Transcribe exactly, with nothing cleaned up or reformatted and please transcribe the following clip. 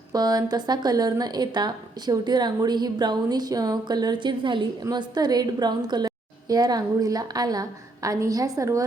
पण तसा कलर न येता शेवटी रांगोळी ही ब्राउनिश कलरचीच झाली. मस्त red brown colour या रांगोळीला आला आणि ह्या सर्व.